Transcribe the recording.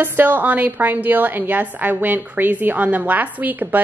Still on a Prime deal, and yes, I went crazy on them last week, but